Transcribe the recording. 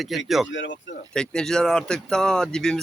Hareket yok. Teknecilere baksana. Tekneciler artık ta dibimize.